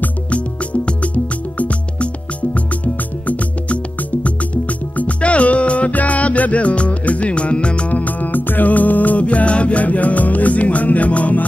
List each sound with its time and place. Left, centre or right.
0.8 s music: left